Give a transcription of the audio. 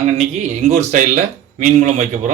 நாங்கள் இன்றைக்கி எங்கள் ஊர் ஸ்டைலில் மீன் குழம்பு வைக்க போகிறோம்.